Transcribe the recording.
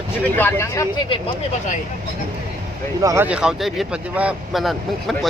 สิไปจอดหยังนำเซเว่นบ่มีบ่ใส่ พี่น้องเขาจะเข้าใจผิด ปฏิว่ามันนั่น มัน